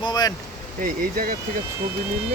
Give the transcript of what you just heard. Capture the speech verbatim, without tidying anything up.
Moment. এই এই জায়গা থেকে ছবি নিলে।